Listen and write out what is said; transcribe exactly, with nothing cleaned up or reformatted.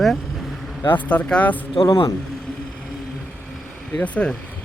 রাস্তার কাজ চলমান, ঠিক আছে।